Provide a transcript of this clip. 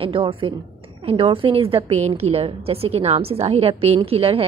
Endorphin. Endorphin is the pain killer, जैसे कि नाम से जाहिर है पेन किलर है।